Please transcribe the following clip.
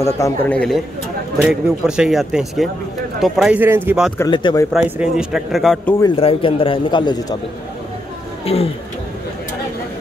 मतलब काम करने के लिए। ब्रेक भी ऊपर से ही आते हैं इसके। तो प्राइस रेंज की बात कर लेते हैं भाई। प्राइस रेंज इस ट्रैक्टर का 2 व्हील ड्राइव के अंदर है। निकाल लीजिए चाबी।